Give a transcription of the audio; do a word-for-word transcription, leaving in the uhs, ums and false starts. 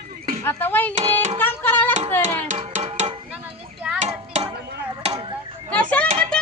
आता वहिनी काम करावं लागतंय. कशाला?